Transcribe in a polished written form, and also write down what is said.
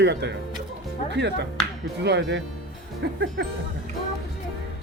갔다 야. 큰일 났다. 이거 주워야 돼.